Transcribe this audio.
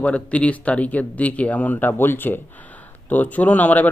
পারে 30 তারিখের দিকে, এমনটা বলছে। তো চলুন আমরা এবার।